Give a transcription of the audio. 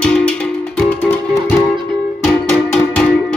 (no speech)